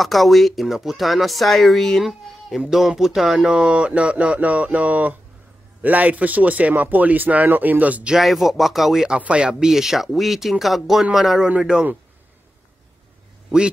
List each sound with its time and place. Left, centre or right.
0.0 s speech: centre
2.7 s speech: centre; by 8.1 s right
8.2 s speech: centre; by 11.9 s right